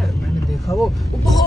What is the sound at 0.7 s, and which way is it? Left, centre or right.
Speech, centre.